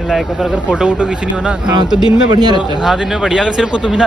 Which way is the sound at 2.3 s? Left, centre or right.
Centre.